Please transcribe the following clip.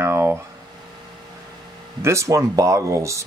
Now, this one boggles